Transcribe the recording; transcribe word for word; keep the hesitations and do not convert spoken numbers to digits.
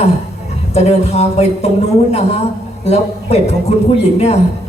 จะเดินทางไปตรงนู้นนะฮะ แล้วเป็ดของคุณผู้หญิงเนี่ย